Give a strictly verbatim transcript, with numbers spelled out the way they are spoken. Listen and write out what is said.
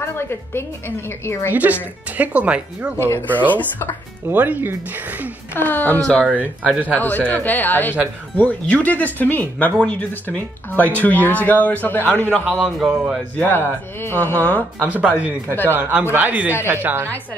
Like a thing in your ear right You just there. Tickled my earlobe, bro. Sorry. What are you doing? Um, I'm sorry. I just had to oh, say it. Okay. I, I just had. Well, you did this to me. Remember when you did this to me? Oh, like two yeah, years ago or something? I don't even know how long ago it was. Yeah. Uh-huh. I'm surprised you didn't catch on. I'm glad you didn't catch on.